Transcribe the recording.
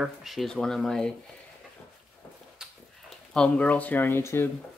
She's one of my homegirls here on YouTube.